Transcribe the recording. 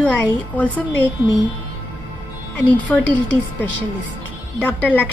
Also make me an infertility specialist. Dr.